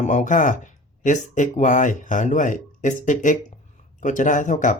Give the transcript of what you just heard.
ำเอาค่า sxy หารด้วย sxx ก็จะได้เท่ากับ